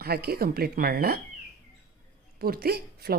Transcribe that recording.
ಹಾಕಿ complete ಮಾಡೋಣ. ಪೂರ್ತಿ flower.